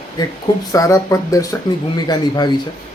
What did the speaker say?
એક ખૂબ સારા પથદર્શકની ભૂમિકા નિભાવી છે.